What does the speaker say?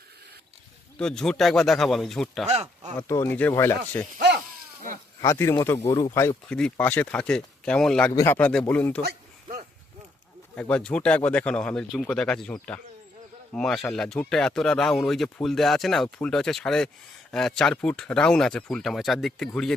তো ঝুঁটটা একবার দেখাবো আমি, ঝুঁটটা আমার তো নিজের ভয় লাগছে। হাতির মতো গরু ভাই যদি পাশে থাকে কেমন লাগবে আপনাদের বলুন তো। একবার ঝুঁটটা একবার দেখানো, আমি জুম করে দেখাচ্ছি ঝুঁটটা। মাশাল্লাহ, ঝুঁটটা এতটা রাউন্ড, ওই যে ফুল দেওয়া আছে না, ওই ফুলটা হচ্ছে 4.5 ফুট রাউন্ড আছে ফুলটা, মানে চারদিক থেকে ঘুরিয়ে।